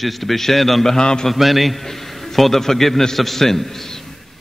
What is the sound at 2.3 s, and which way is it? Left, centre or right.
A man's voice, centre.